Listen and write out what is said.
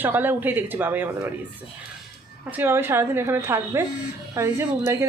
সকালে উঠেই দেখছি বাবাই আমাদের বাড়ি এসেছে। আজকে বাবাই সারাদিন এখানে থাকবে। আর এই যে বুবলাইকে।